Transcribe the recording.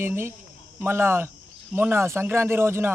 మళ్ళా మొన్న సంక్రాంతి రోజున.